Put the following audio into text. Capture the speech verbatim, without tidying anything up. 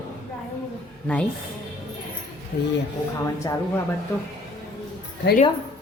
નહીં, એ એકો ખાવાનું ચાલુ હોય. આ બાદ તો ખાઈ લ્યો.